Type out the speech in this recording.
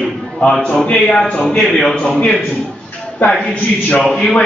啊，总电压、总电流、总电阻带进去求，因为。